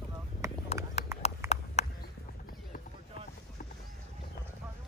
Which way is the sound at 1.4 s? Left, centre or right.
Centre.